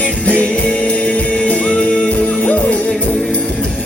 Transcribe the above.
ดี